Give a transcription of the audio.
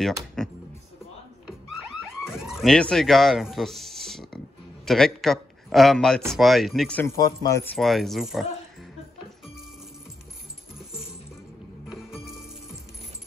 Ja. Nee, ist egal. Das direkt mal zwei. Nix im Pott, mal zwei. Super.